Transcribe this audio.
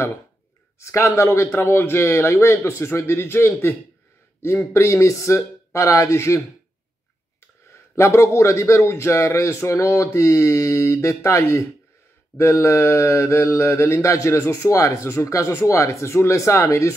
Scandalo che travolge la Juventus, i suoi dirigenti, in primis Paratici. La Procura di Perugia ha reso noti i dettagli dell'indagine su Suarez, sul caso Suarez, sull'esame di